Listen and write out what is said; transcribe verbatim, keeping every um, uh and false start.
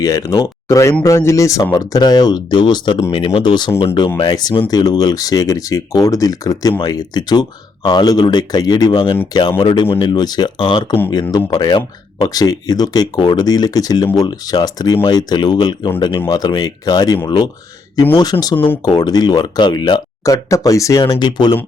ായിരുന്നു. ക്രൈംബ്രാഞ്ചിലെ സമർത്ഥരായ ഉദ്യോഗസ്ഥർ മിനിമം ദിവസം കൊണ്ട് മാക്സിമം തെളിവുകൾ ശേഖരിച്ച് കോടതിയിൽ കൃത്യമായി എത്തിച്ചു. ആളുകളുടെ കയ്യടി വാങ്ങാൻ ക്യാമറയുടെ മുന്നിൽ വെച്ച് ആർക്കും എന്തും പറയാം. പക്ഷേ ഇതൊക്കെ കോടതിയിലേക്ക് ചെല്ലുമ്പോൾ ശാസ്ത്രീയമായ തെളിവുകൾ ഉണ്ടെങ്കിൽ മാത്രമേ കാര്യമുള്ളൂ. ഇമോഷൻസ് ഒന്നും കോടതിയിൽ വർക്കാവില്ല. കട്ട പൈസയാണെങ്കിൽ പോലും.